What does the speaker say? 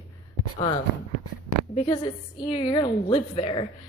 Because you're gonna live there.